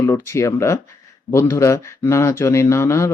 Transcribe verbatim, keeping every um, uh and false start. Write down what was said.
লড়ছি আমরা। বন্ধুরা, নানা জনে নানা।